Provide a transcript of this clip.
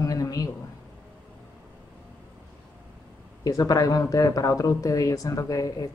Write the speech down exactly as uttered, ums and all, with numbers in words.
Un enemigo. Y eso para algunos de ustedes, para otros de ustedes, yo siento que es